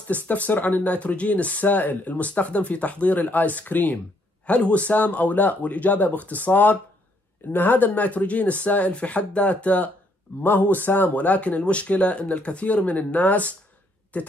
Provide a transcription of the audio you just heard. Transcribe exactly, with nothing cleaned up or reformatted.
تستفسر عن النيتروجين السائل المستخدم في تحضير الآيس كريم، هل هو سام أو لا؟ والإجابة باختصار أن هذا النيتروجين السائل في حد ذاته ما هو سام، ولكن المشكلة أن الكثير من الناس.